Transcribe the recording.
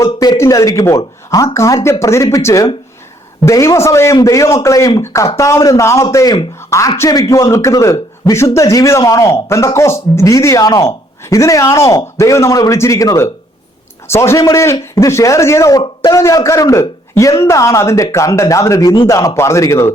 തെറ്റില്ലാതിരിക്കുമ്പോൾ ആ കാര്യത്തെ പ്രചരിപ്പിച്ച് ദൈവസഭയും ദൈവമക്കളെയും കർത്താവിന്റെ നാമത്തെയും ആക്ഷേപിക്കുവാൻ നിൽക്കുന്നത് വിശുദ്ധ ജീവിതമാണോ? പെന്തക്കോസ് രീതിയാണോ? ഇതിനെയാണോ ദൈവം നമ്മളെ വിളിച്ചിരിക്കുന്നത്? സോഷ്യൽ മീഡിയയിൽ ഇത് ഷെയർ ചെയ്ത ഒട്ടനവധി ആൾക്കാരുണ്ട്. എന്താണ് അതിന്റെ കണ്ടന്റ്? അതിനകത്ത് എന്താണ് പറഞ്ഞിരിക്കുന്നത്?